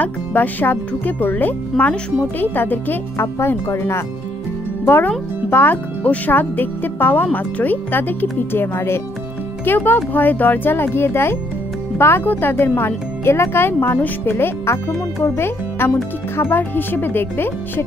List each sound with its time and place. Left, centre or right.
0.0 s speech: left
3.3 s a child's voice: left